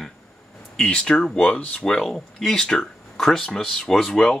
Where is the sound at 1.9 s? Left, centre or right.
Centre.